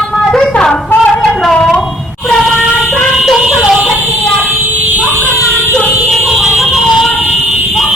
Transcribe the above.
มาด้วยสามข้อเรียกร้อง ประมาณสร้างซุ้มเฉลิมพระเกียรติงบประมาณจุดเทียนถวายพระพร งบ